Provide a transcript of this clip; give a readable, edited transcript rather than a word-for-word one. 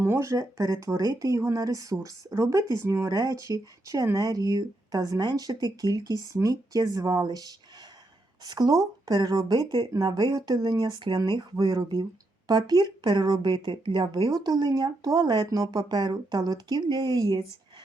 Може перетворити його на ресурс, робити з нього речі чи енергію та зменшити кількість сміттєзвалищ. Скло переробити на виготовлення скляних виробів. Папір переробити для виготовлення туалетного паперу та лотків для яєць.